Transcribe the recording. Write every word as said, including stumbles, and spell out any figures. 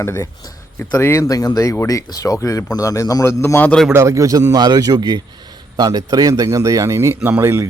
കണ്ടില്ലേ, ഇത്രയും തെങ്ങും തൈ കൂടി സ്റ്റോക്കിൽ ഇരിപ്പുണ്ട്. താണ്ടെ നമ്മൾ എന്തുമാത്രം ഇവിടെ ഇറക്കി വെച്ചെന്ന് ആലോചിച്ച് നോക്കി. താണ്ട് ഇത്രയും തെങ്ങും തൈയാണ് ഇനി നമ്മളിൽ.